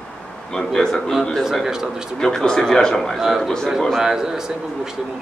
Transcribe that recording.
Manter essa coisa do essa questão do instrumental. Que é o que você viaja mais, né? Que você gosta. Mais. Eu sempre gostei muito.